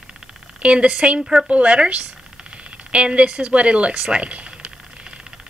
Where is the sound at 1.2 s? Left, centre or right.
Centre.